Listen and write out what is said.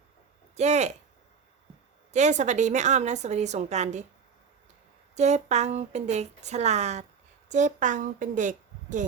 เจ้ เจ้สวัสดีแม่อ้อมนะ สวัสดีสงกรานต์ดิ เจ๊ปังเป็นเด็กฉลาด เจ๊ปังเป็นเด็กเก่ง